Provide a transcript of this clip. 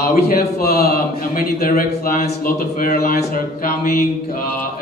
We have many direct flights, a lot of airlines are coming.